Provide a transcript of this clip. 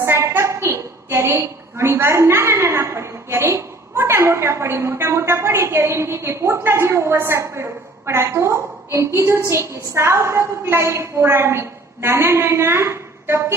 વરસાદ ટપકે ત્યારે ઘણીવાર નાના નાના પડે, ત્યારે મોટા મોટા પડે, મોટા મોટા પડે ત્યારે એમ કે પોટલા જેવો વરસાદ પડ્યો. પણ આ તો એમ કીધું છે કે સાવ ટપકલા એ ફોરાને, નાના નાના ટપકે.